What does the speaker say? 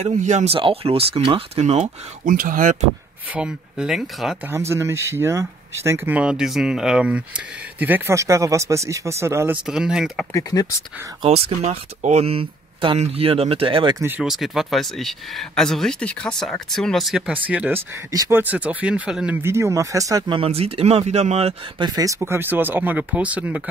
Hier haben sie auch losgemacht, genau, unterhalb vom Lenkrad. Da haben sie nämlich hier, ich denke mal, diesen, die Wegfahrsperre, was weiß ich, was da alles drin hängt, abgeknipst, rausgemacht und dann hier, damit der Airbag nicht losgeht, was weiß ich. Also richtig krasse Aktion, was hier passiert ist. Ich wollte es jetzt auf jeden Fall in dem Video mal festhalten, weil man sieht immer wieder mal, bei Facebook habe ich sowas auch mal gepostet, ein